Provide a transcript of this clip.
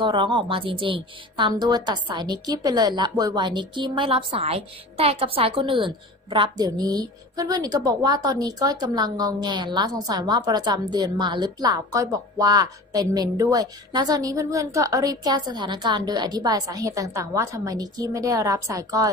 ก็ร้องออกมาจริงๆ ตามด้วยตัดสายนิกกี้ไปเลยและโวยวายนิกกี้ไม่รับสาย แต่กับสายคนอื่นรับเดี๋ยวนี้ เพื่อนๆนี่ก็บอกว่าตอนนี้ก้อยกำลังงองแงและสงสัยว่าประจำเดือนมาหรือเปล่าก้อยบอกว่าเป็นเมนด้วย หลังจากนี้เพื่อนๆก็รีบแก้สถานการณ์โดยอธิบายสาเหตุต่างๆว่าทำไมนิกกี้ไม่ได้รับสายก้อย